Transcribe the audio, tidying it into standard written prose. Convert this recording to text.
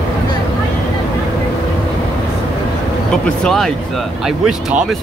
But besides, I wish Thomas